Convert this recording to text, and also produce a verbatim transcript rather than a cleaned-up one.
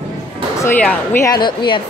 So yeah, we had a, we had.